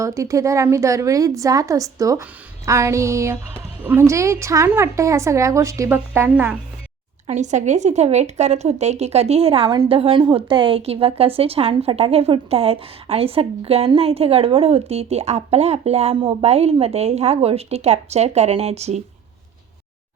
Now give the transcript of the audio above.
तिथे तर आम्ही दरवेळी जात असतो आणि म्हणजे छान वाटतं ह्या सगळ्या गोष्टी बघताना. आणि सगळेच इथे वेट करत होते की कधी हे रावण दहन होतं आहे किंवा कसे छान फटाके फुटत आहेत. आणि सगळ्यांना इथे गडबड होती ती आपल्या आपल्या मोबाईलमध्ये ह्या गोष्टी कॅप्चर करण्याची.